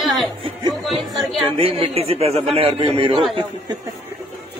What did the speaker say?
है तो coin sir के हाथ में देंगे। मिट्टी से पैसा बने, हर कोई अमीर हो।